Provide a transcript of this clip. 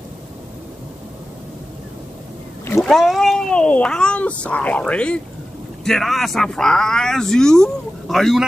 Oh, I'm sorry. Did I surprise you? Are you not?